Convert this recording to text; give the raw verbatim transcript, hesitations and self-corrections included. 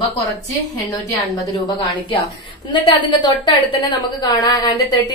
കുറച്ച് എണ്ണൂറ്റി അൻപത് രൂപ കാണിക്കുക. എന്നിട്ട് അതിന്റെ തൊട്ടടുത്ത് തന്നെ നമുക്ക് കാണാം, and thirty.